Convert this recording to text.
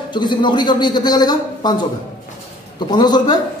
जो किसी को नौकरी करनी है कितने का लेगा? 500 का, तो 1500 रुपये।